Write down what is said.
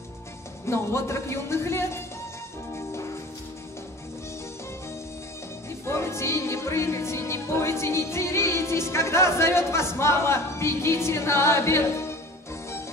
Но отрок юных лет. Не пойте, не прыгайте, не пойте, не деритесь, когда зовет вас мама, бегите на обед.